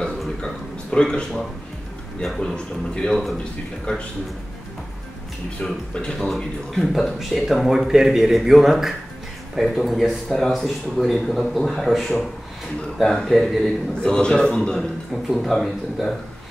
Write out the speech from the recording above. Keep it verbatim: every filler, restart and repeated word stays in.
Рассказывали, как стройка шла. Я понял, что материалы там действительно качественные. И все по технологии делали. Потому что это мой первый ребенок, поэтому я старался, чтобы ребенок был хорошо. Да. Да, первый ребенок. Заложить фундамент. Фундамент, да.